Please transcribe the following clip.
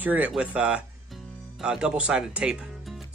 Secured it with double-sided tape.